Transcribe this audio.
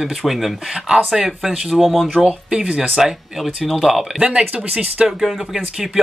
Between them. I'll say it finishes a 1-1 draw. Fifi's going to say it'll be 2-0 Derby. Then next up we see Stoke going up against QPR.